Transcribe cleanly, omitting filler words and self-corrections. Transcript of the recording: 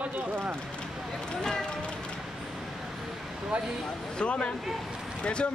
शोभा ma'am. कैसे हो?